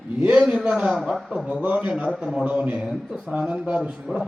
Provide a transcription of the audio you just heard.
ಏನಿಲ್ಲ, ನಾ ಒಟ್ಟು ಹೋಗೋನೆ ನರಕ ನೋಡೋನೆ ಅಂತ ಸಾನಂದ ಋಷಿಗಳು.